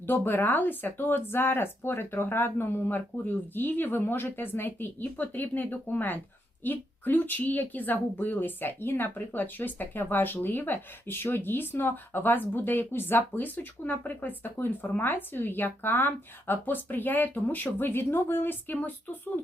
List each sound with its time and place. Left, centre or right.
0.1 s a woman's voice: left